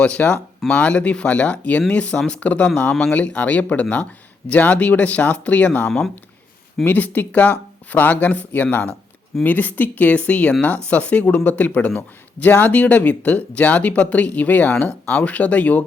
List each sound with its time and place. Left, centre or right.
0.0 s speech: centre